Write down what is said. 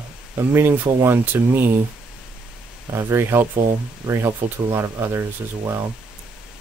A meaningful one to me, very helpful to a lot of others as well.